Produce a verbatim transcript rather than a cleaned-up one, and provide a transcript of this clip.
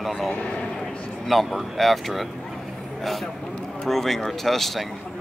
Don't know, number after it, and proving or testing.